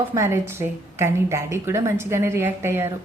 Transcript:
Of మ్యారేజ్లే, కానీ daddy కూడా మంచిగానే రియాక్ట్ అయ్యారు.